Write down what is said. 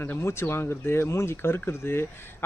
அந்த மூச்சு வாங்குறது, மூஞ்சி கருக்குறது.